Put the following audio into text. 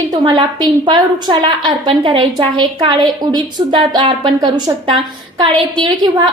तुम्हाला पिंपळ वृक्षाला अर्पण करायचे आहे. काळे उडीद सुद्धा अर्पण करू शकता. काळे तीळ किंवा